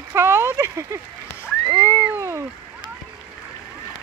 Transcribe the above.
Cold? Ooh.